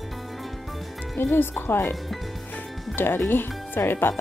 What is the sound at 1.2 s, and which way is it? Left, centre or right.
Speech, left.